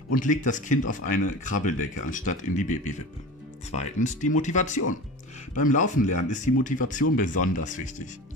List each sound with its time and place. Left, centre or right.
0.1 s speech: left